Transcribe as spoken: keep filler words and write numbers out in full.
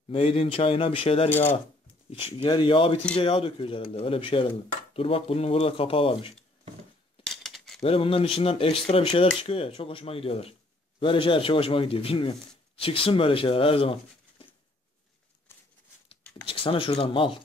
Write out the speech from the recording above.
Made in China bir şeyler yağ. İç, yer yağ bitince yağ döküyoruz herhalde. Öyle bir şey herhalde. Dur bak, bunun burada kapağı varmış. Böyle bunların içinden ekstra bir şeyler çıkıyor ya. Çok hoşuma gidiyorlar. Böyle şeyler çok hoşuma gidiyor. Bilmiyorum. Çıksın böyle şeyler her zaman. Çıksana şuradan mal.